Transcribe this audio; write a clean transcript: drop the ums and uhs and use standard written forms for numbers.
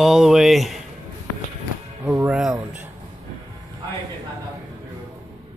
All the way around.